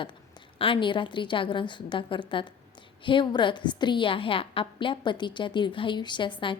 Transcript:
आणि रात्री जागरणसुद्धा करतात. हे व्रत स्त्रिया ह्या आपल्या पतीच्या दीर्घायुष्यासाठी.